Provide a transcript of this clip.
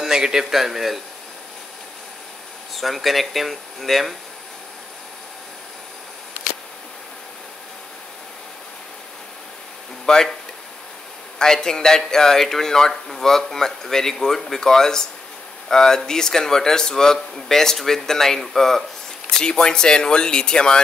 Negative terminal. So I'm connecting them. But I think that it will not work very good because these converters work best with the 3.7 volt lithium ion.